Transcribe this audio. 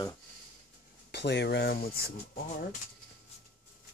Play around with some art.